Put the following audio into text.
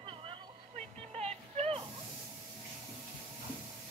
A little sleepy myself.